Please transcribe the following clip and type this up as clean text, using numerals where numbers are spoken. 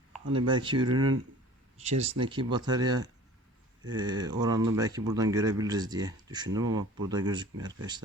Hani belki ürünün içerisindeki batarya oranını belki buradan görebiliriz diye düşündüm ama burada gözükmüyor arkadaşlar.